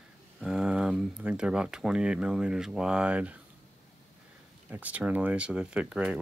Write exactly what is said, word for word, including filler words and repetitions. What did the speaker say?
Um, I think they're about twenty-eight millimeters wide externally, so they fit great.